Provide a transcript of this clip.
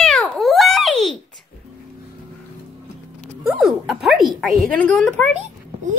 Wait! Ooh, a party. Are you gonna go in the party?